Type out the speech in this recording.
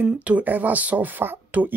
To ever suffer to.